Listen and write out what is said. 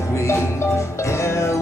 Me. There.